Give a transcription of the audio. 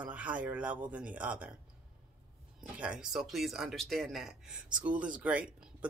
On a higher level than the other. Okay, so please understand that. School is great, but